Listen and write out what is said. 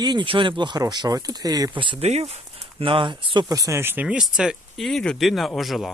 І нічого не було хорошого. Тут я її посадив на супер сонячне місце, і людина ожила.